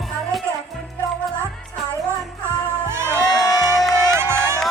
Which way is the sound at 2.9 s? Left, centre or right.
Right.